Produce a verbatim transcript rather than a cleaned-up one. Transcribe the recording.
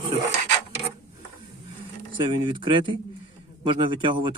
Все. Це він відкритий. Можна витягувати.